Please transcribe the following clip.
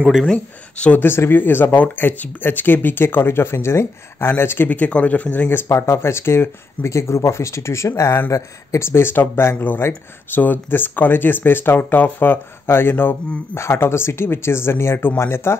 Good evening. So this review is about HKBK College of Engineering, and HKBK College of Engineering is part of HKBK Group of Institution, and it's based out of Bangalore, right? So this college is based out of heart of the city, which is near to Manyata.